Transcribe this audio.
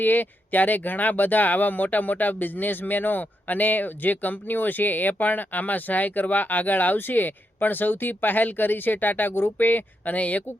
ત્યારે ઘણા બધા આવા મોટા મોટા બિઝનેસમેનો અને જે કંપનીઓ છે એ પણ આમાં સહાય કરવા આગળ આવશે. પણ સૌથી પહેલ કરી છે ટાટા ગ્રુપે અને એક.